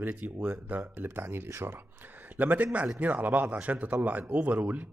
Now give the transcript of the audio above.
وده اللي بتعنيه الإشارة. لما تجمع الاثنين على بعض عشان تطلع ال overall.